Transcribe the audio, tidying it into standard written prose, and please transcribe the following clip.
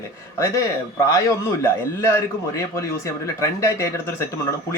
അതായത് പ്രായമൊന്നുമില്ല, എല്ലാവർക്കും ഒരേപോലെ യൂസ് ചെയ്യാൻ പറ്റില്ല. ട്രെൻഡായിട്ട് ഏറ്റെടുത്തൊരു സെറ്റ് മുണ്ടാണ്. പുളി.